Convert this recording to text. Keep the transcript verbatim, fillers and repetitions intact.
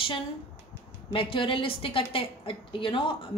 Materialistic, you know.